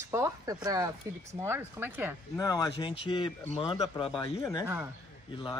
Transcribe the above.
Exporta para Philip Morris? Como é que é? Não, a gente manda para a Bahia, né? Ah. E lá.